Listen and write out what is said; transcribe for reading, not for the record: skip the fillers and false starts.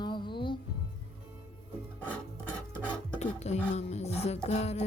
Znowu. Tutaj mamy zegarek.